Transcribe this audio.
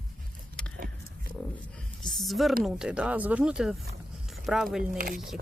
Звернути, да, звернути в правильний.